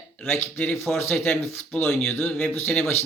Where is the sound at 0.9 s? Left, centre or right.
Left.